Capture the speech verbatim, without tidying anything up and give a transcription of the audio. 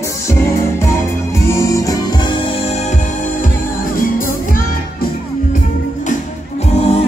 Share that feeling.